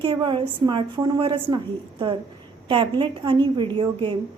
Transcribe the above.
केवळ स्मार्टफोनवरच नाही, तर टॅबलेट आणि व्हिडिओ गेम.